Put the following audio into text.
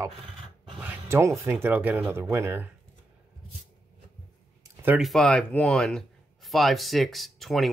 I don't think that I'll get another winner. 35, 1, 5, 6, 21.